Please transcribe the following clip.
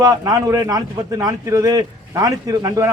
400, 410, 420, 420 நண்டு வேணா.